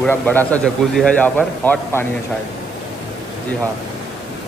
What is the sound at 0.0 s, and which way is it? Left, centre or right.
A man's voice, centre.